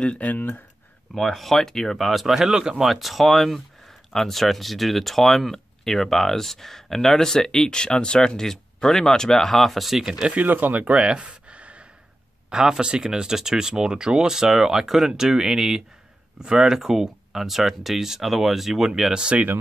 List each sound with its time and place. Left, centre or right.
0.0 s speech: left
1.1 s speech: centre
2.0 s speech: centre
10.2 s speech: right
11.0 s a sound: centre
12.4 s speech: centre
19.3 s speech: right